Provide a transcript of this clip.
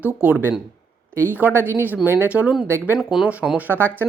করবেন। এই কটা জিনিস মেনে চলুন, দেখবেন কোনো সমস্যা থাকছে না।